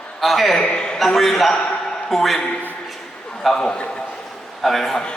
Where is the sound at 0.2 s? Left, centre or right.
Centre.